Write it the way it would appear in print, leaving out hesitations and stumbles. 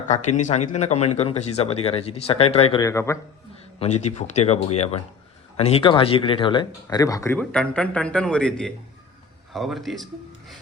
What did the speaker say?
काकींनी सांगितलं ना कमेंट करून कशी चपाती करायची ती. सकाळी ट्राय करूया का आपण, म्हणजे ती फुगते का बघूया आपण. आणि ही का भाजी इकडे ठेवलाय? अरे भाकरी बघ, ton ton ton ton वर येते, हवा भरतीयस.